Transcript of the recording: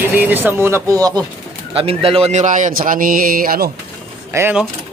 Lilinis na muna po ako. Kaming dalawa ni Ryan, saka ni ano. Ayan oh.